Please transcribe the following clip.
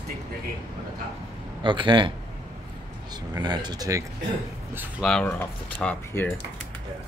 Stick the egg on the top. Okay. So we're gonna have to take this flour off the top here. Yeah.